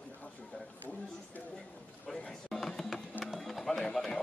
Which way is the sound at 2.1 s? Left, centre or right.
Centre.